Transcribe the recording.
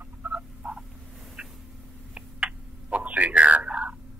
Let's see here.